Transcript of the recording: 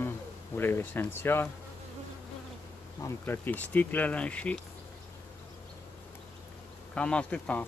Ulei esențial. Am clătit sticlele și cam atât am.